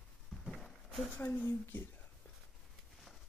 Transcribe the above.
What time do you get up?